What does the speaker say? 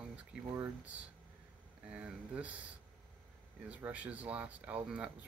Keyboards, and this is Rush's last album that was